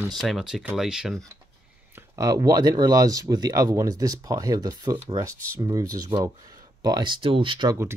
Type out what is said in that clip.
Same articulation. What I didn't realize with the other one is this part here, the footrests moves as well. But I still struggled to